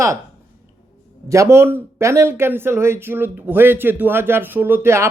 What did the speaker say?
যেমন panel cancel হয়েছে 2016-তে।